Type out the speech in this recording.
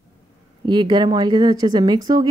ये गर्म ऑयल के साथ अच्छे से मिक्स हो गया।